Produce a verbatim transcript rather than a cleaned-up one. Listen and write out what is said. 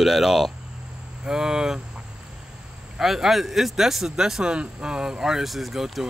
It at all? Uh, I, I it's that's that's some um, artists go through.